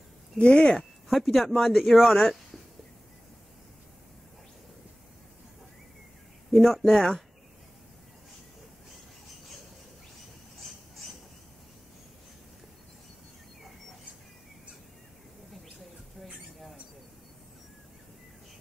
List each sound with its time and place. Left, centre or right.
0.4 s speech: centre
1.0 s speech: centre
6.5 s speech: centre